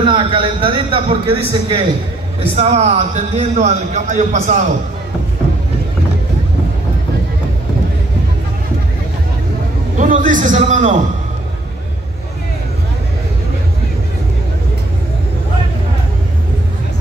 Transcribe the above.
Una calentadita porque dice que estaba atendiendo al caballo pasado. Tú nos dices, hermano.